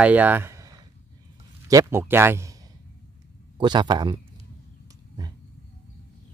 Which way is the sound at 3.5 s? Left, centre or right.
Centre.